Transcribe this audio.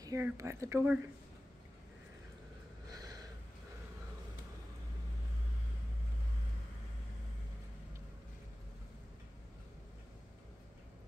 Here by the door.